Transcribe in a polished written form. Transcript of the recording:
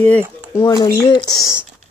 Yeah, wanna mix?